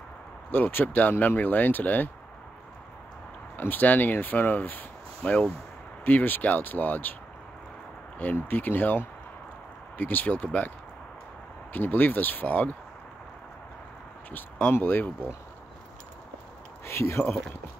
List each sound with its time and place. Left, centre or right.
0.5 s speech: left
3.5 s speech: left
8.2 s speech: left
11.7 s speech: left
14.3 s speech: left
16.8 s speech: left